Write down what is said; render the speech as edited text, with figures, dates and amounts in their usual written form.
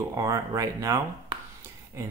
Are right now. And